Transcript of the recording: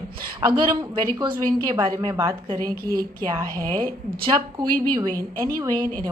अगर हम varicose vein के बारे में बात करें कि ये क्या है, जब कोई भी vein, any vein in